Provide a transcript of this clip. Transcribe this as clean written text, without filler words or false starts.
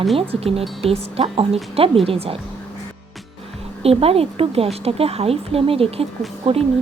বানিয়ে চিকেনের টেস্টটা অনেকটা বেড়ে যায়। এবার একটু গ্যাসটাকে হাই ফ্লেমে রেখে কুক করে।